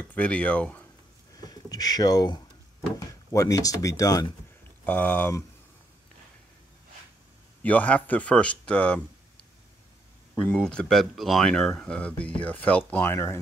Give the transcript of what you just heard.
Video to show what needs to be done. You'll have to first remove the bed liner, the felt liner.